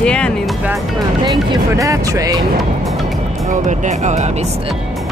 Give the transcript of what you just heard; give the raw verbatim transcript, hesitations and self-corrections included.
Again in Backlund. Thank you for that train. Over there. Oh, I missed it.